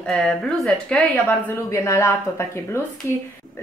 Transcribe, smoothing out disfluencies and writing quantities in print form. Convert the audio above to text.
bluzeczkę. Ja bardzo lubię na lato takie bluzki.